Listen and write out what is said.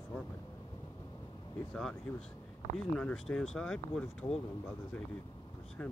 But he thought he didn't understand, so I would have told him about this 80%.